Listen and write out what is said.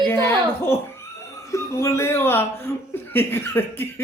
Hand হলে।